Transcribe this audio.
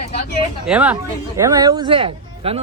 એમાં એવું છે.